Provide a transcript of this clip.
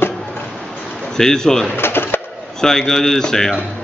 谁是错的？帅哥这是谁啊？